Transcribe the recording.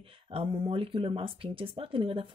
མོ་ལི་ཀུ་ལར་མཱས་ཕིང་ཅེས་པ་ཏེ་ནེ་ང་ཏང་